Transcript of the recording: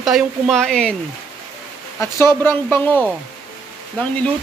Tayong kumain. At sobrang bango ng niluto.